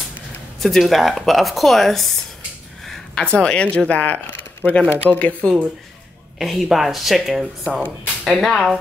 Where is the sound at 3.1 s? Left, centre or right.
Centre.